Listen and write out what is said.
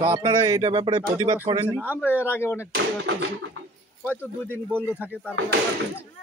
তো আপনারা এটা ব্যাপারে প্রতিবাদ করেননি? আমরা এর আগে অনেক প্রতিবাদ করছি, হয়তো 2 দিন বন্ধ থাকে, তারপরে আবার খুলছে।